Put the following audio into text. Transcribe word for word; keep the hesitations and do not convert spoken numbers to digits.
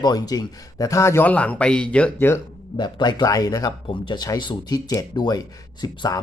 บอกจริงๆ แต่ถ้าย้อนหลังไปเยอะๆ แบบไกลๆนะครับ ผมจะใช้สูตรที่ เจ็ด ด้วย สิบสาม